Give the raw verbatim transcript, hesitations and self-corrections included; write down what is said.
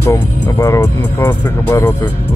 Оборот, на холостых оборотах.